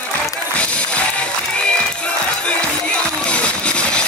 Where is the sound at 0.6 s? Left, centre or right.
Centre.